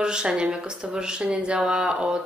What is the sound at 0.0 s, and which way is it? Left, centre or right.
Speech, right.